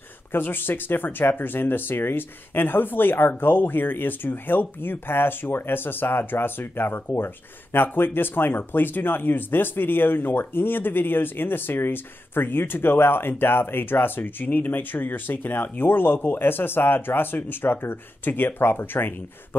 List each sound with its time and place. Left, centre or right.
0.3 s speech: left